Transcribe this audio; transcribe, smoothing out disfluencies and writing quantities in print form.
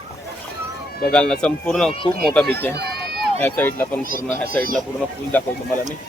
बघाल ना, संपूर्ण खूप मोठा बीच आहे. ह्या साईडला पण पूर्ण, ह्या साईडला पूर्ण फुल दाखवतो तुम्हाला मी.